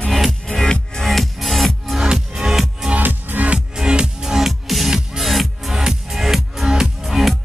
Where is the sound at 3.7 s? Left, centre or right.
Centre.